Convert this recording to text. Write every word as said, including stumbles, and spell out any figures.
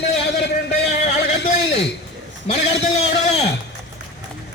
ఆధారపడి ఉంటాయి. వాళ్ళకి అర్థమైంది, మనకు అర్థం కావడమా?